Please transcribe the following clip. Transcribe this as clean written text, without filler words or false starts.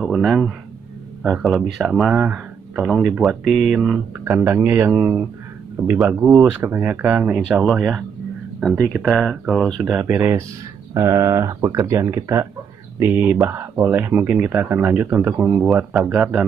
Unang, kalau bisa mah tolong dibuatin kandangnya yang lebih bagus katanya Kang. Nah, insya Allah ya, nanti kita kalau sudah beres pekerjaan kita di Bah Oleh, mungkin kita akan lanjut untuk membuat pagar dan